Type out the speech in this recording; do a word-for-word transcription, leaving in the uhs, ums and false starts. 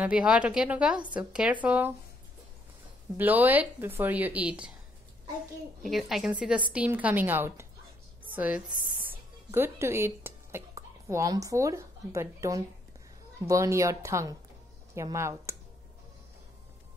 Gonna be hot, okay, Nuka? So careful. Blow it before you eat. I can, I can, I can see the steam coming out. So it's good to eat like warm food, but don't burn your tongue, your mouth.